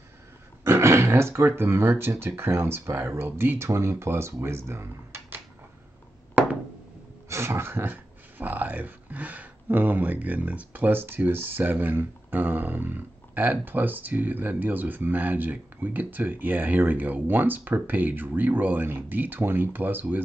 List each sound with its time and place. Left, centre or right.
0.7 s speech: right
7.2 s speech: right